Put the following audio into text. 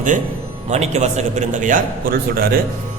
மாணிக்க வாசக பெருந்தகையார் பொருள் சொல்றாரு.